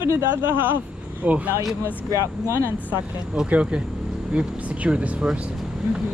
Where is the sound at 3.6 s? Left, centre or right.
Right.